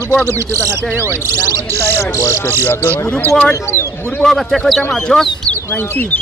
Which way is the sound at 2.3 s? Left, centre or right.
Left.